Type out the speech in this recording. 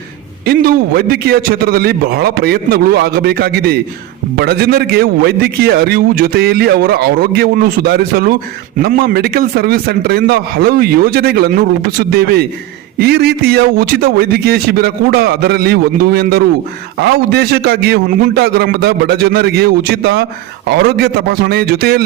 ಇಂದು ವೈದ್ಯಕೀಯ ಕ್ಷೇತ್ರದಲ್ಲಿ ಬಹಳ ಪ್ರಯತ್ನಗಳು ಆಗಬೇಕಾಗಿದೆ. ಬಡಜನರಿಗೆ ವೈದ್ಯಕೀಯ ಅರಿವು ಜೊತೆಯಲ್ಲಿ ಅವರ ಆರೋಗ್ಯವನ್ನು ಸುಧಾರಿಸಲು ನಮ್ಮ ಮೆಡಿಕಲ್ ಸರ್ವಿಸ್ ಸೆಂಟರಿಂದ ಹಲವು ಯೋಜನೆಗಳನ್ನು ರೂಪಿಸಿದ್ದೇವೆ. ಈ ರೀತಿಯ ಉಚಿತ ವೈದ್ಯಕೀಯ ಶಿಬಿರ ಕೂಡ ಅದರಲ್ಲಿ ಒಂದು ಎಂದರು. ಆ ಉದ್ದೇಶಕ್ಕಾಗಿ ಹೊನಗುಂಟ ಗ್ರಾಮದ ಬಡ ಜನರಿಗೆ ಉಚಿತ ಆರೋಗ್ಯ ತಪಾಸಣೆ ಜೊತೆಯಲ್ಲಿ.